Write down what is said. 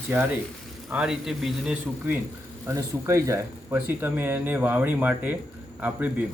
જ્યારે આ રીતે બીજને સૂકવીને અને સુકાઈ જાય પછી તમે એને વાવણી માટે આપણે ભેગું.